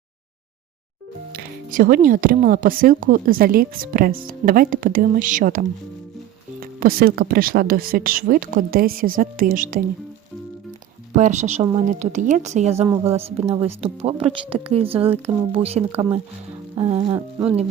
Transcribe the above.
Сьогодні отримала посилку з AliExpress. Давайте подивимося, що там. Посилка прийшла досить швидко, десь за тиждень. Перше, що в мене тут є, це я замовила собі на виступ обруч такий з великими бусинками. Вони